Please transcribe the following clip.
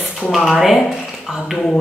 Sfumare, adoro.